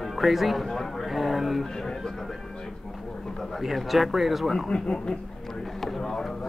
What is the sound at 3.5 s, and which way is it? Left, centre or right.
Speech, centre.